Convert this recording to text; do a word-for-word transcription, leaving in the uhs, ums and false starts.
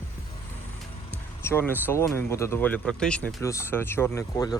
Чорний салон, він буде доволі практичний, плюс е, чорний колір.